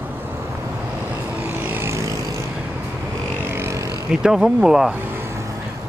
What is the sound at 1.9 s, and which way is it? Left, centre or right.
Vehicle, right.